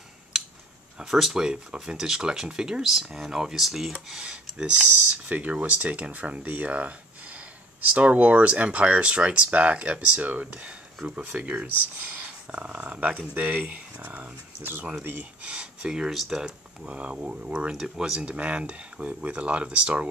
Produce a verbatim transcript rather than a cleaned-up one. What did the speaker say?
Uh, first wave of vintage collection figures, and obviously this figure was taken from the uh, Star Wars Empire Strikes Back episode group of figures. Uh, back in the day, um, this was one of the figures that uh, were in was in demand with, with a lot of the Star Wars.